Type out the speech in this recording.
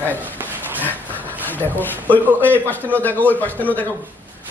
দেখো, ওই পাশটা দেখো, ওই পাশটা দেখো।